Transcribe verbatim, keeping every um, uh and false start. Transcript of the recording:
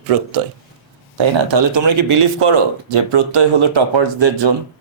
প্রত্যয়, তাই না? তাহলে তোমরা কি বিলিভ করো যে প্রত্যয় হলো টপার্সদের জোন?